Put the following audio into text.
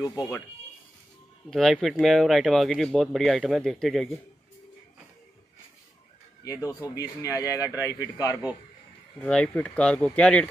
You pocket. Dry fit में और item आ गई जी, बहुत बढ़िया आइटम है, देखते जाइए। ये 220 में आ जाएगा dry fit cargo. Dry fit cargo क्या रेट?